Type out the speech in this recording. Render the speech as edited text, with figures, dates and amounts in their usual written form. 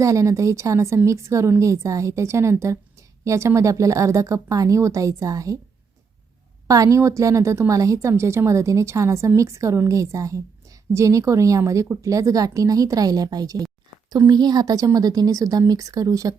झाल्यानंतर हे छान असं मिक्स करून घ्यायचं आहे. त्याच्यानंतर याच्यामध्ये आपल्याला अर्धा कप पाणी ओतायचं आहे. पाणी ओतल्यानंतर तुम्हाला हे चमच्याच्या मदतीने छान असं मिक्स करून घ्यायचं आहे, जेणेकरून यामध्ये कुठल्याच गाठी नाहीत राहिल्या पाहिजे. तुम्ही हे हाताच्या मदतीने सुद्धा मिक्स करू शकता.